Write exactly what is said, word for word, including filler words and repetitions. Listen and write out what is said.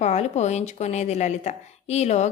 పాలు పోయించుకునేది లలిత. ఈలోగా.